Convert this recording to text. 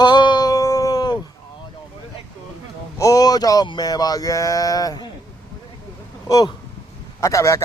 Oh. Oh, comel barang. Oh. Akak be, akak.